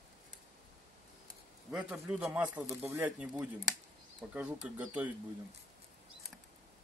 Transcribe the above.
В это блюдо масло добавлять не будем. Покажу, как готовить будем.